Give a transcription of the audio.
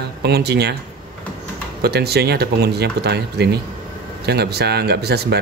Penguncinya, potensionya ada penguncinya, putarannya seperti ini. Dia nggak bisa sembarangan.